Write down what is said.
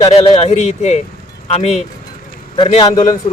कार्यालय अहेरी इथे आम्ही धरणे आंदोलन सुरू.